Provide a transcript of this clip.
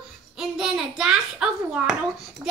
And then a dash of water.